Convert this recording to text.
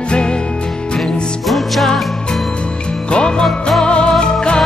Escucha cómo toca.